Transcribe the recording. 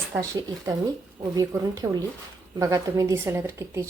अशी इथं मी उभी करून ठेवली. बघा तुम्ही दिसायला तर किती.